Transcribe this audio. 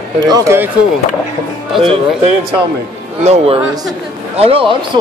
Okay, cool. That's all right. They didn't tell me. No worries. Oh no, I'm still.